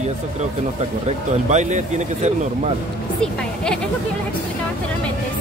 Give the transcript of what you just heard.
Y eso creo que no está correcto. El baile tiene que ser normal. Sí, vaya, es lo que yo les explicaba anteriormente.